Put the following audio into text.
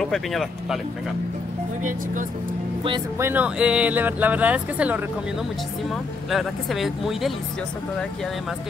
Lupe Piñeda, dale, venga. Muy bien, chicos. Pues bueno, la verdad es que se lo recomiendo muchísimo. La verdad que se ve muy delicioso todo aquí, además que